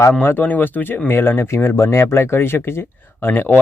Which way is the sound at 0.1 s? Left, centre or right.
Left.